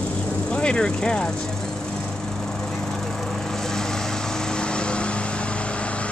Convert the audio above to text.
Spider cat.